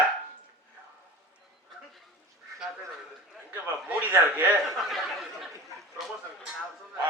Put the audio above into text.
எங்க மூடிதான் இருக்கு.